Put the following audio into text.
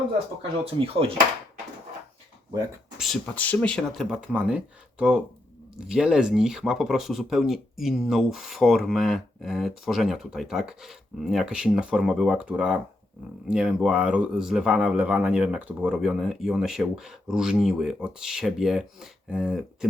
Zaraz pokażę, o co mi chodzi. Bo jak przypatrzymy się na te Batmany, to wiele z nich ma po prostu zupełnie inną formę tworzenia tutaj, tak? Jakaś inna forma była, która, nie wiem, była zlewana, wlewana, nie wiem, jak to było robione i one się różniły od siebie tym.